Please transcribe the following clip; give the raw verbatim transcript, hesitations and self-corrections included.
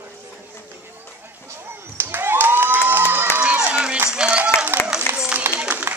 Legion Ridgeback, Christine.